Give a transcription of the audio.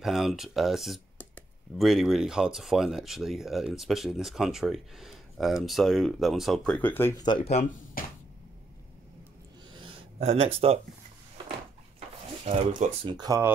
This is really, really hard to find actually, especially in this country. So that one sold pretty quickly, £30. Next up, we've got some cards.